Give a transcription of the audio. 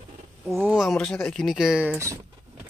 Armrestnya kayak gini guys.